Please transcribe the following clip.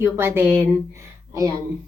You pa din. Ayan.